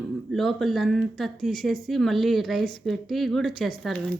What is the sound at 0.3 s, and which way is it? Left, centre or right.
Speech, centre.